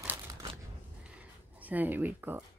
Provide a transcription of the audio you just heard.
So we've got